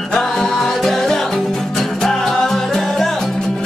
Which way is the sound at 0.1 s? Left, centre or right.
Centre.